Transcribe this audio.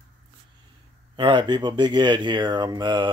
All right, people, Big Ed here. I'm